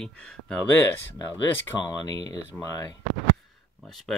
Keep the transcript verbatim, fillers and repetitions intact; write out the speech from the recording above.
Now this, now this colony is my my special.